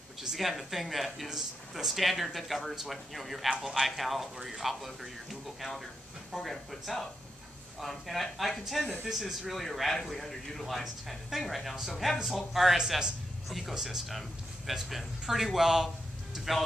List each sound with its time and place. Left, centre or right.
0.2 s speech: centre